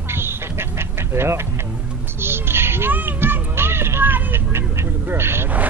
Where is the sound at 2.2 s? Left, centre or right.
Right.